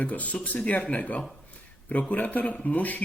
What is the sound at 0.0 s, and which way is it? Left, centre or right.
A man's voice, left.